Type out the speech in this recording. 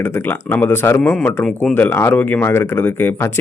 எடுத்துக்கலாம். நமது சருமம் மற்றும் கூந்தல் ஆரோக்கியமாக இருக்கிறதுக்கு பச்சை